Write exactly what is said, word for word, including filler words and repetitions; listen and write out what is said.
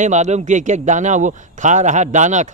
मालूम कि एक एक दाना वो खा रहा, दाना।